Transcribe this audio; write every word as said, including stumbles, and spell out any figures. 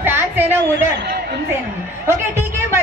Fans है ना उधर, उनसे नहीं। ओके, ठीक है।